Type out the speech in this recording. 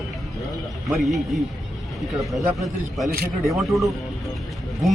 మరి ఇక్కడ ప్రజాప్రతినిధి పైలట్ సెక్రటరీ ఏమంటుండు?